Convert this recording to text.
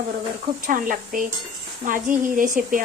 बरोबर खूप छान लागते. माझी ही रेसिपी.